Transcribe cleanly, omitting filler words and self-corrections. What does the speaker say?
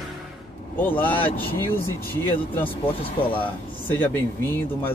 Olá, tios e tias do transporte escolar. Seja bem-vindo mais